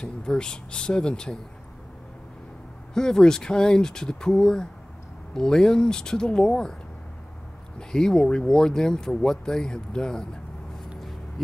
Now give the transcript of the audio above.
Verse 17. Whoever is kind to the poor lends to the Lord, and he will reward them for what they have done.